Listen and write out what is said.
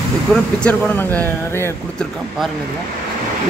இது கூட பிக்சர் கூட நாங்கள் நிறைய கொடுத்துருக்கோம் பாருங்கள். இதில்.